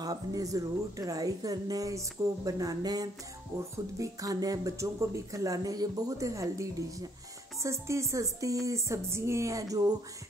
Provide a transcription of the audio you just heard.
आपने ज़रूर ट्राई करना है, इसको बनाना है और ख़ुद भी खाना है, बच्चों को भी खिलाना है। ये बहुत हेल्दी डिश है। सस्ती सस्ती सब्जियां हैं जो।